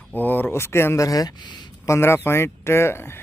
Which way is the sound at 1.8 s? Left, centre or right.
Left.